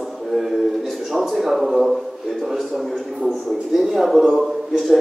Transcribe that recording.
Niesłyszących, albo do Towarzystwa Miłośników Gdyni, albo do jeszcze